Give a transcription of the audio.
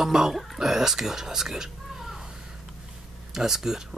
Come on. That's good. That's good. That's good.